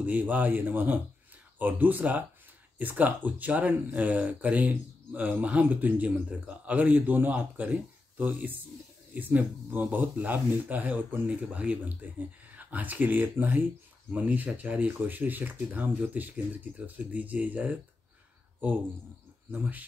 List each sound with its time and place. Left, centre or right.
0.0 s speech: right
19.5 s speech: right